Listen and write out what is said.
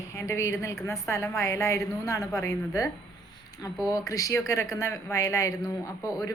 എന്റെ വീട് നിൽക്കുന്ന സ്ഥലം വയലായിരുന്നു എന്നാണ് പറയുന്നത്. അപ്പോൾ കൃഷിയൊക്കെ ഇറക്കുന്ന വയലായിരുന്നു. അപ്പോൾ ഒരു